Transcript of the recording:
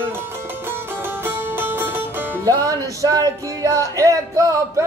Lanë sharkia e kapën.